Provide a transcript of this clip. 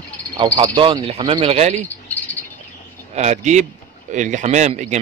أو حضان للحمام الغالي، هتجيب الحمام.